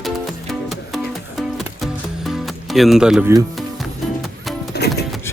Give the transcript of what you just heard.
എന്തല്ല വ്യൂ.